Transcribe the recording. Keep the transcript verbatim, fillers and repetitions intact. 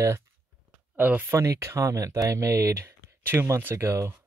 Of a funny comment that I made two months ago.